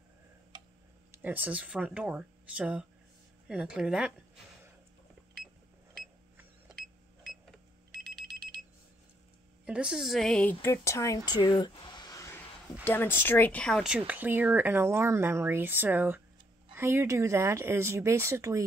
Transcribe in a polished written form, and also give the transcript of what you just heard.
And it says front door. So I'm going to clear that. And this is a good time to demonstrate how to clear an alarm memory. So how you do that is you basically